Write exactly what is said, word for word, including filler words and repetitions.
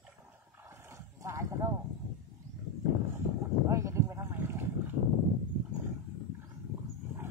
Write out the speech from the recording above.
บายกระโดด เฮ้ยจะดึงไปทำไมเนี่ย